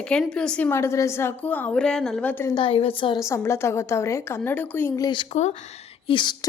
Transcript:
Second PUC ಮಾಡಿದ್ರೆ ಸಾಕು, ಅವರೇ 40ರಿಂದ 50 ಸಾವಿರ ಸಂಬಳ ತಗೋತವ್ರೆ. ಕನ್ನಡಕ್ಕೂ ಇಂಗ್ಲೀಷ್ಗೂ ಇಷ್ಟು.